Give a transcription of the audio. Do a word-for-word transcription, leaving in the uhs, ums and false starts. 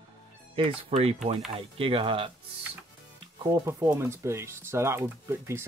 is three point eight gigahertz. Core performance boost, so that would be